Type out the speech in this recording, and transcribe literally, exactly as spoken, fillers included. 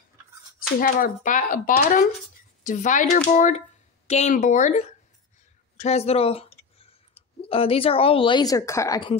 So we have our bo- bottom divider board, game board, which has little, uh, these are all laser cut, I can